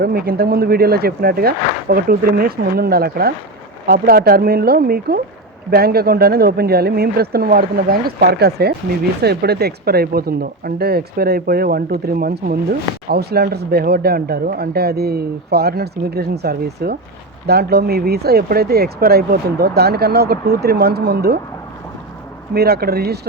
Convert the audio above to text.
మీకు ఇంతకుముందు వీడియోలో చెప్పినట్టుగా ఒక 2-3 మినిట్స్ ముందు ఉండాలి అక్కడ. అప్పుడు ఆ టర్మిన్లో మీకు బ్యాంక్ అకౌంట్ అనేది ఓపెన్ చేయాలి. మేము ప్రస్తుతం వాడుతున్న బ్యాంక్ స్పార్కాసే. మీ వీసా ఎప్పుడైతే ఎక్స్పైర్ అయిపోతుందో, అంటే ఎక్స్పైర్ అయిపోయే 1 to 3 months ముందు హౌస్లాండర్స్ బెహోర్డే అంటారు. అంటే అది foreigners immigration service. దాంట్లో మీ వీసా ఎప్పుడైతే ఎక్స్పైర్ అయిపోతుందో దానికన్నా ఒక 2-3 మంత్స్ ముందు మీరు అక్కడ రిజిస్టర్.